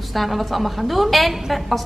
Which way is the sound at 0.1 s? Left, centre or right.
Centre.